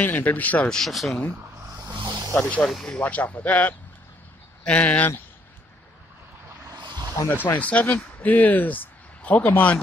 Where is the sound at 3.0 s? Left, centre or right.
Left.